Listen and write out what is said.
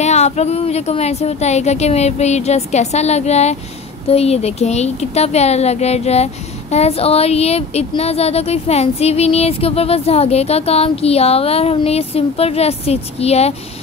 आप लोग भी मुझे कमेंट से बताइएगा कि मेरे पर ये ड्रेस कैसा लग रहा है। तो ये देखें, ये कितना प्यारा लग रहा है ड्रेस। और ये इतना ज़्यादा कोई फैंसी भी नहीं है, इसके ऊपर बस धागे का काम किया हुआ है और हमने ये simple dress stitch किया है।